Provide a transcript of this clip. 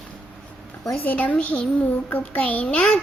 พอเสือดำเห็นหมูกับไก่น่า